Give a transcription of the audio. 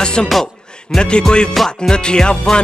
અસંભવ નથી કોઈ વાત નથી આવવાની.